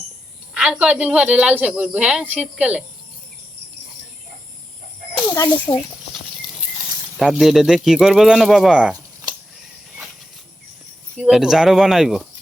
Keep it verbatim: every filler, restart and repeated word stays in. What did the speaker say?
আর কয়দিন পরে লাল শাক করবো, হ্যাঁ, শীতকালে। তার দিয়ে এটা দিয়ে কি করবো জানো বাবা? এটা ঝাড়ু বানাইবো।